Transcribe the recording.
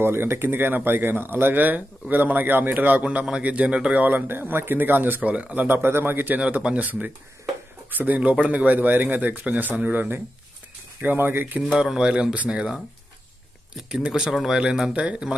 అంటే కిందికైనా పైకైనా. అలాగే ఒకవేళ మనకి ఆ మీటర్ కాకుండా మనకి జనరేటర్ కావాలంటే మనకి కిందికి ఆన్ చేసుకోవాలి. అలాంటప్పుడు అయితే మనకి చేంజర్ అయితే పనిచేస్తుంది. సో దీని లోపల మీకు వైరింగ్ అయితే ఎక్స్ప్లెయిన్ చేస్తాను చూడండి. ఇక్కడ మనకి కింద రెండు వైర్లు కనిపిస్తున్నాయి కదా, ఈ కిందికి వచ్చిన రెండు వైర్లు ఏంటంటే.